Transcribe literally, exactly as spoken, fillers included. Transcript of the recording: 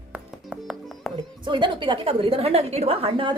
ನೋಡಿ. ಸೊ ಇದನ್ನು ಉಪ್ಪಿಗೆ ಹಾಕ್ಲಿಕ್ಕೆ ಆಗುದಿಲ್ಲ. ಇದನ್ನು ಹಣ್ಣಾಗ್ಲಿಕ್ಕೆ ಇಡುವ. ಹಣ್ಣಾದ.